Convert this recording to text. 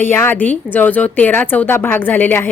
याआधी जवळजवळ 13-14 भाग झालेले आहेत.